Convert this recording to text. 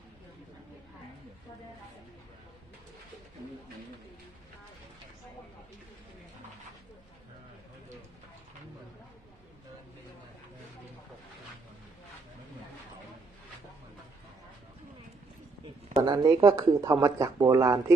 ส่วนอันนี้ก็คือธรรมจักรโบราณที่